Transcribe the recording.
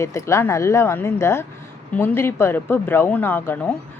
சேர்த்துக்கலாம். நல்லா வந்து இந்த முந்திரி பருப்பு ப்ரௌன் ஆகணும்.